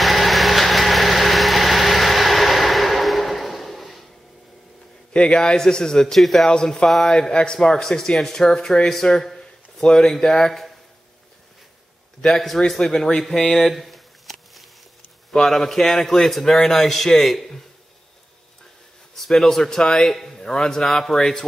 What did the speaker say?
Okay guys, this is the 2005 Exmark 60-inch Turf Tracer floating deck. The deck has recently been repainted, but mechanically it's in very nice shape. Spindles are tight, it runs and operates